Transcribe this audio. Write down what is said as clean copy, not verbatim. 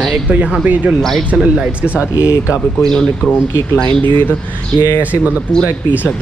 एक तो यहाँ पे ये जो लाइट्स है ना, लाइट्स के साथ ये एक आपको इन्होंने क्रोम की एक लाइन दी हुई है, तो ये ऐसे मतलब पूरा एक पीस लगता।